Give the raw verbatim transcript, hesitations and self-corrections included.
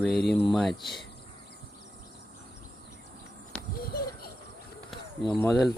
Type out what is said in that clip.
Very much. మొదలు.